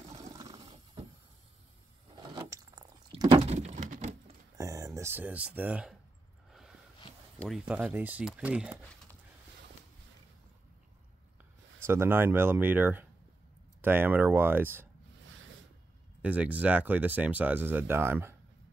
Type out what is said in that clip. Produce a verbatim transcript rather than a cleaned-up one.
And this is the forty-five A C P. So the nine millimeter diameter wise is exactly the same size as a dime.